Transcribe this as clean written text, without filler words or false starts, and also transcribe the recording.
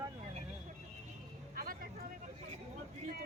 আবার দেখা হবে।